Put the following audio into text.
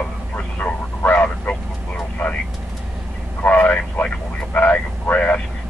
The prisons are overcrowded. Don't put little tiny crimes like holding a bag of grass.